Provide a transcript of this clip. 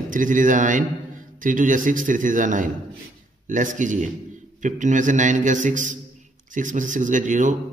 3 3 ज़ा 9, 3 2 ज़ा 6, 3 3 ज़ा 9। लेस कीजिए, 15 में से 9 गया 6, 6 में से 6 गया 0।